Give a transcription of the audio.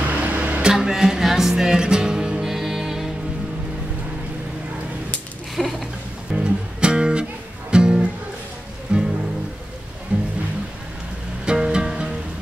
Apenas termine.